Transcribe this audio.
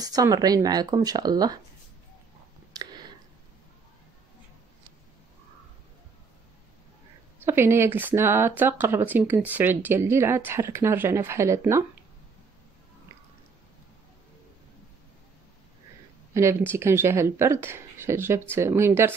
مستمرين معاكم ان شاء الله. صافي هنايا جلسنا حتى قربت يمكن 9 ديال الليل، عاد تحركنا رجعنا في حالتنا. أنا بنتي كان جاها البرد، جابت المهم دارت.